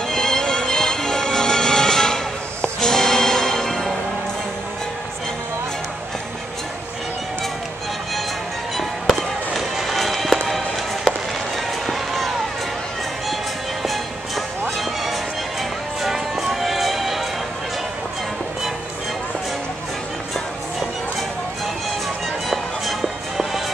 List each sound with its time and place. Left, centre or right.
0.1 s music: centre
8.7 s music: centre
11.8 s run: centre
16.0 s music: centre
22.5 s music: centre